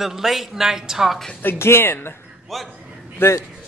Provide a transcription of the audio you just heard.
The late night talk again. What? That.